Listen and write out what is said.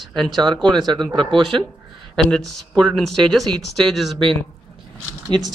and charcoal in a certain proportion, and it's put it in stages. Each stage